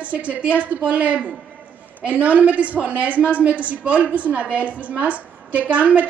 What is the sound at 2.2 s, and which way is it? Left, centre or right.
A woman's voice, right.